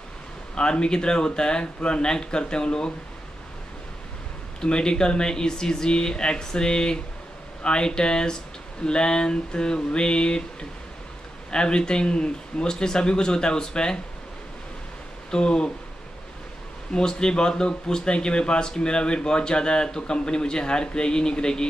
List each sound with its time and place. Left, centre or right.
0.6 s speech: left
4.6 s speech: left
15.3 s speech: left
16.9 s speech: centre